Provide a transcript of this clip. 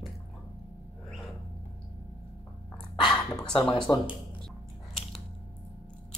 Napakasarap mga stone.